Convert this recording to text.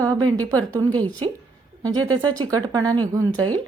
भेंडी परतून घ्यायची, म्हणजे त्याचा चिकटपणा निघून जाईल.